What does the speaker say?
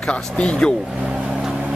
Castillo.